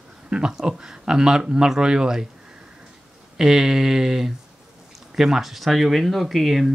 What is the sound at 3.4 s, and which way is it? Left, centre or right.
Speech, centre.